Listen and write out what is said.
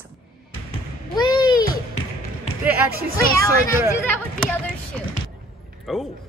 Wait. They actually smell so good. Wait, I want to do that with the other shoe. Oh.